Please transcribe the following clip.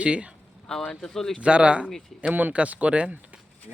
যারা এমন কাজ করেন।